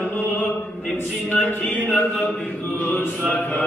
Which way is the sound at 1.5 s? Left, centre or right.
Left.